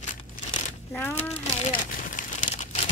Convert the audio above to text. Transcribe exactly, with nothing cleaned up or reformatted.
然后还有。